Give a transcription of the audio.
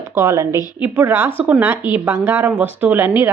చెప్పుకోవాలండి. ఇప్పుడు రాసుకున్న ఈ బంగారం వస్తువులన్నీ.